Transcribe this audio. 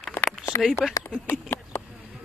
Slepen.